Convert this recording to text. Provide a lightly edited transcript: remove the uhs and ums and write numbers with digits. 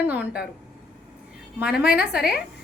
ఉంటారు. మనమైనా సరే.